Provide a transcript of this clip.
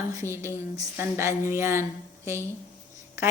Ang feelings. Tandaan nyo yan. Okay?